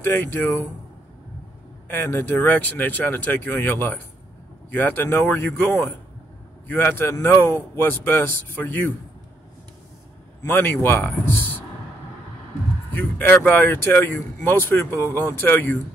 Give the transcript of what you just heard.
They do and the direction they're trying to take you in your life. You have to know where you're going. You have to know what's best for you, money-wise. Everybody will tell you, most people are going to tell you,